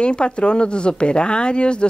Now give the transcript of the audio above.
Patrono dos operários, dos